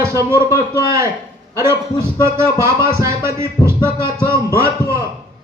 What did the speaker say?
समोर बसतोय. अरे पुस्तक, बाबासाहेबांनी पुस्तकाचं महत्व.